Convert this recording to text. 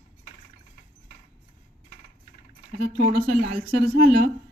असं थोडंसं लालसर झालं.